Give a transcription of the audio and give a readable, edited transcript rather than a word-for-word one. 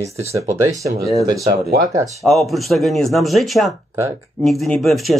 Podejście, może tutaj trzeba Jezus Maria. płakać. A oprócz tego nie znam życia. Tak. Nigdy nie byłem w ciężkim.